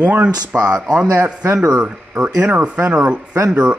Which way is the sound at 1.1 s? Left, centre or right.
Right.